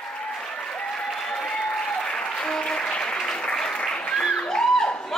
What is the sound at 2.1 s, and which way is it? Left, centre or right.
Applause, centre.